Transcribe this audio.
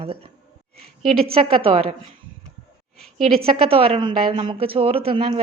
ഇടിച്ചക്ക തോരൻ. ഇടിച്ചക്ക തോരൻ ഉണ്ടായാൽ നമുക്ക് ചോറ് തിന്നാൻ.